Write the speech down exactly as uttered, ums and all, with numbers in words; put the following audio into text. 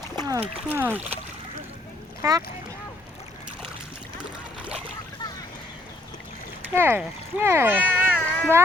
อืมอืม คัก เออเออ ว้า